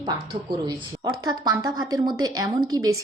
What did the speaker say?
পার্থক্য রয়েছে। অর্থাৎ পান্তা ভাতের মধ্যে এমন কি বেশি